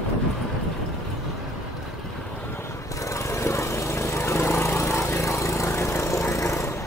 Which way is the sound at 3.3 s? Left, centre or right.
Left.